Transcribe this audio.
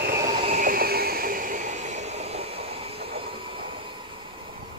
(no speech)